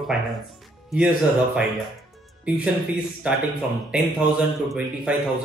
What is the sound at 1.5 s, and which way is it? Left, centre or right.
Speech, centre.